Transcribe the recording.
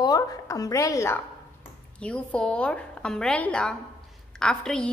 Umbrella. U for umbrella. After